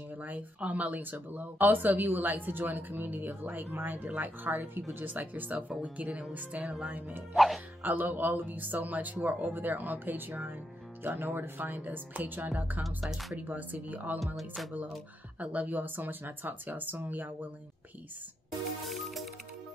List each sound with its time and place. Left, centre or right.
0.2 s speech: right
6.6 s speech: centre
6.9 s speech: right
7.3 s music: centre
7.8 s speech: right
12.8 s music: centre
13.5 s speech: right
14.2 s music: centre
15.3 s speech: right
18.9 s music: centre